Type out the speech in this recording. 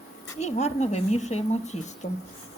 І гарно вимішуємо тісто.